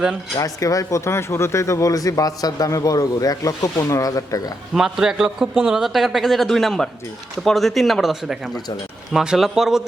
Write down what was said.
দেন। আজকে ভাই প্রথমে শুরুতেই তো বলেছি বাচ্চার দামে বড় গরু 1,15,000 টাকা। মাত্র 1,15,000 টাকার প্যাকেজ, এটা 2 নাম্বার। জি। তো পরবর্তী 3 নাম্বার দর্শক দেখে আমরা। চলে। মাশাআল্লাহ, পরবর্তী।